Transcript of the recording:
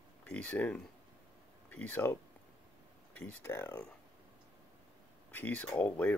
Peace in. Peace up. Peace down. Peace all the way.